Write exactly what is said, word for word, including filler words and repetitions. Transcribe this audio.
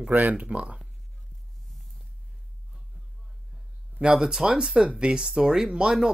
Grandma. Now, the times for this story might not